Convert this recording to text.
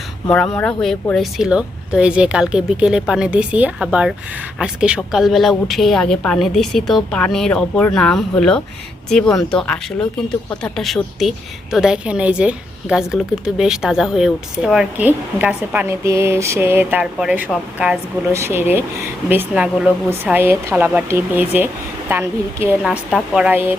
মরা মরা হয়ে পড়েছিল। তো এই যে কালকে বিকেলে পানি দিছি, আবার আজকে সকালবেলা উঠে আগে পানি দিছি। তো পানির অপর নাম হলো জীবন, তো আসলেও কিন্তু কথাটা সত্যি। তো দেখেন এই যে গাছগুলো কিন্তু বেশ তাজা হয়ে উঠছে। তো আর কি গাছে পানি দিয়ে এসে তারপরে সব কাজগুলো সেরে বিছনাগুলো গুছাইয়ে থালাবাটি মেজে তানভীরকে নাস্তা করাইয়ে।